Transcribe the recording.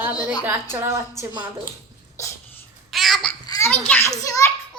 তাদের গাছ চড়াচ্ছে বাঁদর। আমি গাছে।